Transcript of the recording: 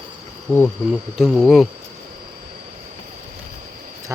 Ub, mus qhov twg mus?